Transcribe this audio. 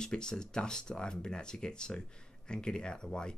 Bits of dust that I haven't been able to get to and get it out of the way.